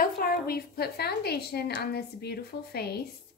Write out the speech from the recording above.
So far, we've put foundation on this beautiful face.